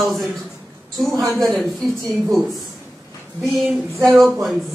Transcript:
215 votes, being 0.